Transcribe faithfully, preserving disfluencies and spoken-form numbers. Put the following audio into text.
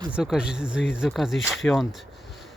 Z okazji, z, z okazji świąt.